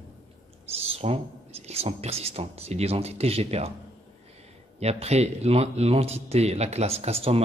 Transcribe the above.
Ils sont persistantes, c'est des entités JPA. Et après, l'entité, la classe Customer.